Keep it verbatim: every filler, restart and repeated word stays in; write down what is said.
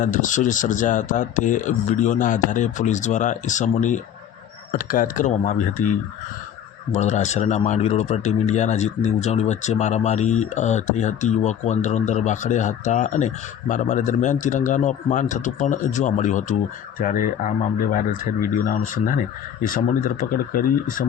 દ્રશ્યો જે સર્જાયા હતા તે વિડીયોના આધારે પોલીસ દ્વારા ઈસમોની અટકાયત કરવામાં આવી હતી. વડોદરા શહેરના માંડવી રોડ પર ટીમ ઇન્ડિયાના જીતની ઉજવણી વચ્ચે મારામારી થઈ હતી. યુવકો અંદર અંદર બાખડ્યા હતા અને મારામારી દરમિયાન તિરંગાનું અપમાન થતું પણ જોવા મળ્યું હતું. ત્યારે આ મામલે વાયરલ થયેલ વિડીયોના અનુસંધાને ઈસમોની ધરપકડ કરી ઈસમો.